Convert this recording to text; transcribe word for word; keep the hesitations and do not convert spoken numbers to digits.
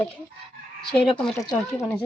সেই রকম একটা চরকি বানিয়েছে।